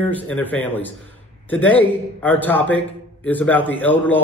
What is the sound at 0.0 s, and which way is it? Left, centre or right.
A man's voice, centre.